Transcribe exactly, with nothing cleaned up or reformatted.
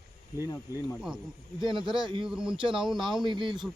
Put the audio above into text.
Clean clean ಮಾಡಿ. ಇದೇನಂತಾರೆ, ಇದ್ರ ಮುಂಚೆ ನಾವು ನಾವು ಇಲ್ಲಿ ಇಲ್ಲಿ ಸ್ವಲ್ಪ.